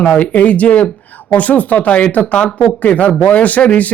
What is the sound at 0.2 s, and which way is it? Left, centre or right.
A man's voice, left.